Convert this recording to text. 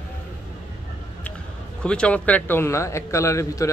খুবই চমৎকার একটা ওড়না, এক কালারের ভিতরে।